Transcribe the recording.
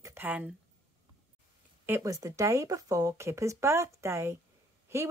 Pen. It was the day before Kipper's birthday. He